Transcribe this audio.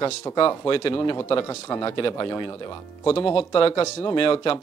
かしとか、吠えてるのにほったらかしとかなければ良いのでは。子供ほったらかしの迷惑キャンプ。